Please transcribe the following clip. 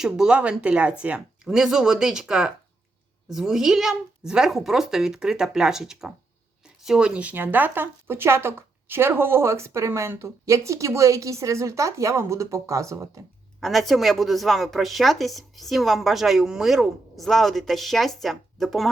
Щоб була вентиляція. Внизу водичка з вугіллям, зверху просто відкрита пляшечка. Сьогоднішня дата, початок чергового експерименту. Як тільки буде якийсь результат, я вам буду показувати. А на цьому я буду з вами прощатись. Всім вам бажаю миру, злагоди та щастя. Допомагайте.